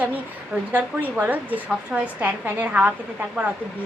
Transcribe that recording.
আমি রোজগার করি বলো, যে সবসময় স্ট্যান্ড ফ্যানের হাওয়া খেতে থাকবো আর অত বিল।